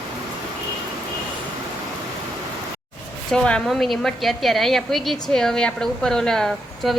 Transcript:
જો આ મમ્મીની મટકી અત્યારે અહીંયા પૂગી છે. હવે આપણે ઉપર ઓલા જો.